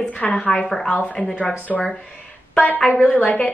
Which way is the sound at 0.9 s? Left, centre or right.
Left.